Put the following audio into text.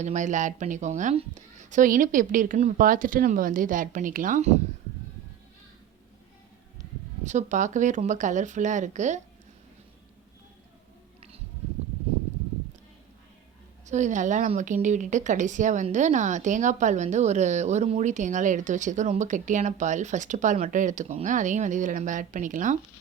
கொஞ்சமாக இதில் ஆட் பண்ணிக்கோங்க. ஸோ இனிப்பு எப்படி இருக்குன்னு நம்ம பார்த்துட்டு நம்ம வந்து இதை ஆட் பண்ணிக்கலாம். ஸோ பார்க்கவே ரொம்ப கலர்ஃபுல்லாக இருக்குது. ஸோ இது நல்லா நம்ம கிண்டி விட்டுட்டு கடைசியாக வந்து நான் தேங்காய் பால் வந்து ஒரு மூடி தேங்காயில் எடுத்து வச்சுருக்கேன். ரொம்ப கெட்டியான பால், ஃபஸ்ட்டு பால் மட்டும் எடுத்துக்கோங்க. அதையும் வந்து இதில் நம்ம ஆட் பண்ணிக்கலாம்.